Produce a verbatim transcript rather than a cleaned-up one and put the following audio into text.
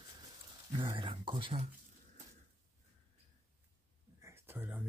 Una gran cosa. Esto era.